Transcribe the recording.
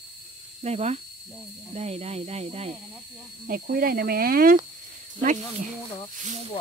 ได้ปะ ได้ ได้ ได้ ได้ ให้คุยได้นะแม่ มา ได้เงินหมู่ดอก หมู่บอ